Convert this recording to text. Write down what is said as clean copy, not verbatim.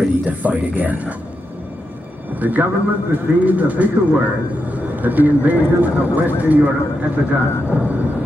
Ready to fight again. The government received official word that the invasion of Western Europe had begun.